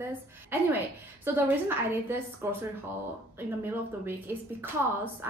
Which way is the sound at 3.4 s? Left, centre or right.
Centre.